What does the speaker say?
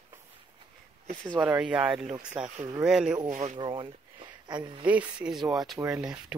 This is what our yard looks like, really overgrown. And this is what we're left